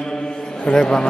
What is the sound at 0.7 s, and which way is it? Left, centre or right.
Speech, centre.